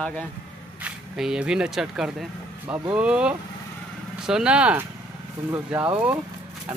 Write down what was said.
आ गए, कहीं ये भी न चट कर दें। बाबू सोना तुम लोग जाओ।